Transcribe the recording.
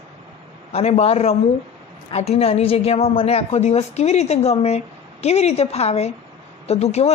અને બહાર રમવું? આટલી નાની જગ્યામાં મને આખો દિવસ કેવી રીતે ગમે, કેવી રીતે ફાવે? તો તું કેવો